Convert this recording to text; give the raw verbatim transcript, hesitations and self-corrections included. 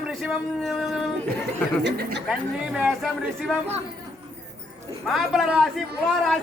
ரிஷிவம், கன்னி மேசம் ரிஷிவம், மாப்பிள ராசி புலா ராசி.